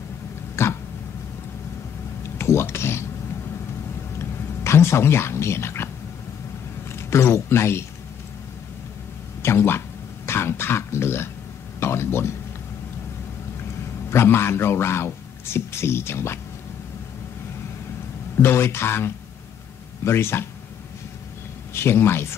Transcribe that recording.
กับ ถั่วแขก ทั้งสองอย่างเนี่ยนะครับ ปลูกใน จังหวัดทางภาคเหนือตอนบน ประมาณราวๆ14 จังหวัด โดยทาง บริษัท เชียงใหม่